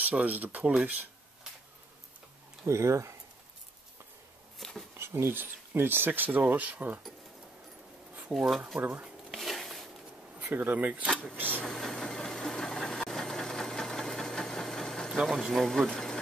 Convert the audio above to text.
Size of the pulleys right here. So I need 6 of those, or 4, whatever. I figured I'd make 6. That one's no good.